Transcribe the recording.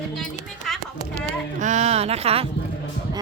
งานนี้ไหมคะของแท้ นะคะ